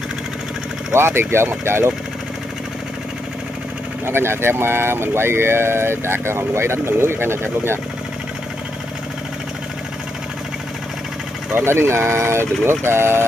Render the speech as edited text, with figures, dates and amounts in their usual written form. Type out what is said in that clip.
Quá tuyệt vời mặt trời luôn. Đó, cả nhà xem mình quay chạc rồi mình quay đánh đường nước cho cả nhà xem luôn nha. Còn đánh đường nước.